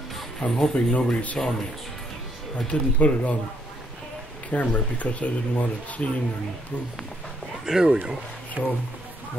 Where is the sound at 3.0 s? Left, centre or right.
Left.